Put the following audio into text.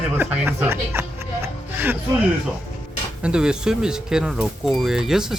상행선. 소주 있어. 근데 왜 수요미 식회는 없고 왜 6